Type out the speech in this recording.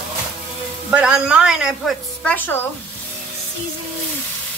But on mine, I put special seasoning.